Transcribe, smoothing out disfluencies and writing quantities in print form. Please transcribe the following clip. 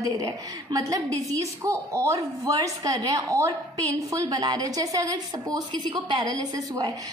दे रहे हैं, मतलब डिजीज़ को और वर्स कर रहे हैं और पेनफुल बना रहे हैं। जैसे अगर सपोज किसी को पैरालिसिस हुआ है।